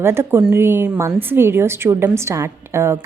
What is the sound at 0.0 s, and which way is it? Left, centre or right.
A woman's voice, right.